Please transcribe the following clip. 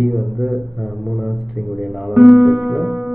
வந்து மூணாவது ஸ்ட்ரிங்குடைய நாலாவது ஃப்ரெட்டில்.